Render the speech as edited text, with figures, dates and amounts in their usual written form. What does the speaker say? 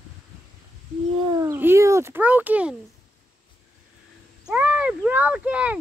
Ew. Ew, it's broken. Yeah, it's broken.